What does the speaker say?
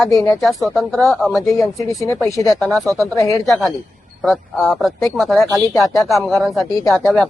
देण्याच्या स्वतंत्र म्हणजे NCDCने पैसे देताना स्वतंत्र हेडच्या खाली प्रत्येक मथळ्याखाली त्या त्या कामगारांसाठी त्या त्या.